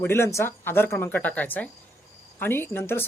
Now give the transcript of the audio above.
वडिलांचा आधार क्रमांक टाकायचा आहे आणि नंतर.